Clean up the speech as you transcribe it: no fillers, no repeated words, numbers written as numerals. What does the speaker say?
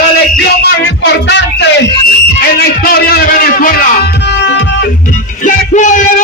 La elección más importante en la historia de Venezuela. Se juega.